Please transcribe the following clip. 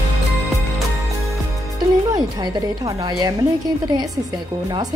တနင်္သာရီတိုင်းသတင်းဌာနရဲ့မနေ့ခင်းသတင်းအစီအစဉ်ကိုနားဆ